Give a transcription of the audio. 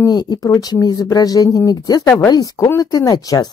и прочими изображениями, где сдавались комнаты на час.